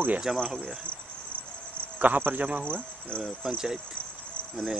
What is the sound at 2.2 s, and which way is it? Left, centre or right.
Speech, right.